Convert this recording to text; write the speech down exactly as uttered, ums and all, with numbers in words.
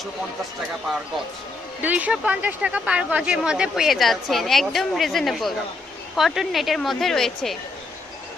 পঞ্চাশ টাকা পার গজ। দুইশো পঞ্চাশ টাকা পার গজের মধ্যে পেয়ে যাচ্ছেন, একদম রিজনেবল। কটন নেটের মধ্যে রয়েছে।